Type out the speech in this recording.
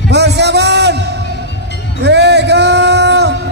Persiapan. 3.